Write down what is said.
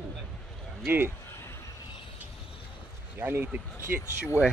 Yeah. Y'all need to get you a